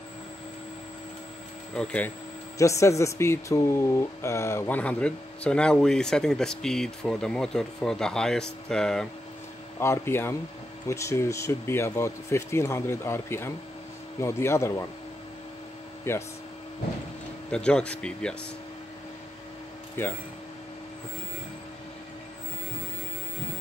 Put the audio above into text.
Okay, just set the speed to 100. So now we're setting the speed for the motor for the highest RPM, which should be about 1500 RPM. No, the other one. Yes, the jog speed, yes. Yeah.